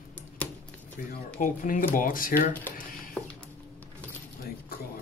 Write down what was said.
We are opening the box here. My God.